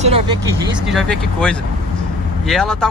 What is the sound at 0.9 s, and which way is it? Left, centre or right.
Speech, centre.